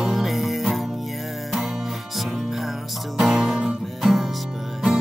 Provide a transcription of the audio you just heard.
And yet somehow still leaving a mess, but.